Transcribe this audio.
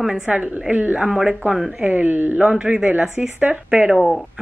Comenzar el amor con el laundry de la sister, pero